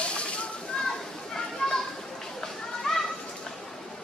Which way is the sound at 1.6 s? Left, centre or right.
Left.